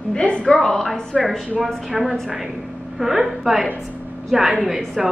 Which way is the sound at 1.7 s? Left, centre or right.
Centre.